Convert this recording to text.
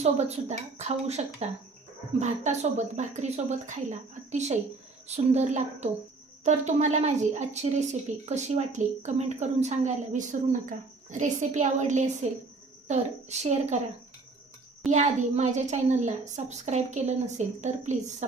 सोबतसुद्धा खाऊ शकता. भातासोबत, भाकरीसोबत खायला अतिशय सुंदर लागतो. तर तुम्हाला माझी आजची रेसिपी कशी वाटली कमेंट करून सांगायला विसरू नका. रेसिपी आवडली असेल तर शेअर करा. याआधी माझ्या चॅनलला सबस्क्राईब केलं नसेल तर प्लीज.